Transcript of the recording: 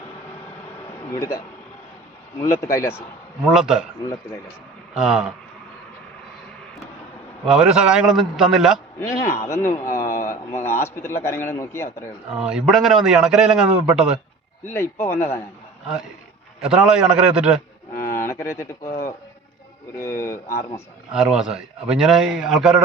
ഇവിടുത്തെ മുള്ളത്ത് കൈലാസം. മുള്ളത്ത്. മുള്ളത്ത് കൈലാസം. ആ, അപ്പോൾ അവർ സഹായങ്ങളൊന്നും തന്നില്ല? അതൊന്നും ആസ്പത്രിയിലെ കാര്യങ്ങൾ നോക്കി അത്രയേ ഉള്ളൂ. ആ, ഇവിടെ എങ്ങനെ വന്ന് ഈ അണക്കരയിലെങ്ങനെ പെട്ടത്? ഇല്ല, ഇപ്പോൾ വന്നതാ ഞാൻ. എത്ര നാളായി അണക്കര എത്തിയിട്ട്? അണക്കര എത്തിയിട്ട് ഇപ്പോൾ ഒരു 6 മാസം. 6 മാസമായി. അപ്പം ഇങ്ങനെ ഈ ആൾക്കാരുടെ.